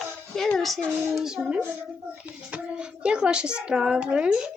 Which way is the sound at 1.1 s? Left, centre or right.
Centre.